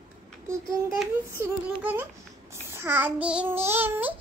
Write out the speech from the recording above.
কিচেনটাকে সুন্দর করে সাজিয়ে নিয়ে আমি।